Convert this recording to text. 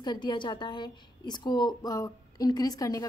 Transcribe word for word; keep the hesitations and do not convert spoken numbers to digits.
कर दिया जाता है। इसको इंक्रीज़ करने का।